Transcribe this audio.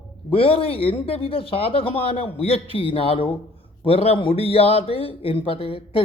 வேறு எந்தவித சாதகமான முயற்சியினாலோ பெற முடியாது என்பது.